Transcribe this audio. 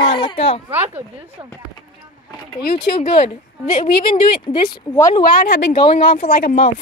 On, let go. Rocco, do something. You too good. We've been doing this one round have been going on for like a month.